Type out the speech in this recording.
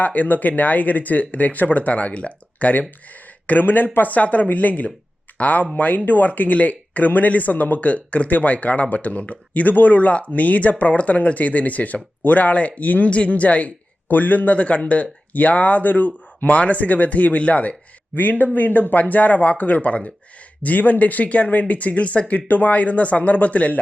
എന്നൊക്കെ ന്യായീകരിച്ച് രക്ഷപ്പെടുത്താനാകില്ല. കാര്യം ക്രിമിനൽ പശ്ചാത്തലമില്ലെങ്കിലും ആ മൈൻഡ് വർക്കിങ്ങിലെ ക്രിമിനലിസം നമുക്ക് കൃത്യമായി കാണാൻ പറ്റുന്നുണ്ട്. ഇതുപോലുള്ള നീച പ്രവർത്തനങ്ങൾ ചെയ്തതിന് ശേഷം ഒരാളെ ഇഞ്ചിഞ്ചായി കൊല്ലുന്നത് കണ്ട് യാതൊരു മാനസിക വ്യഥയുമില്ലാതെ വീണ്ടും വീണ്ടും പഞ്ചാര വാക്കുകൾ പറഞ്ഞു ജീവൻ രക്ഷിക്കാൻ വേണ്ടി ചികിത്സ കിട്ടുമായിരുന്ന സന്ദർഭത്തിലെല്ലാം.